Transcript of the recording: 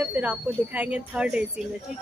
फिर आपको दिखाएंगे थर्ड AC में, ठीक।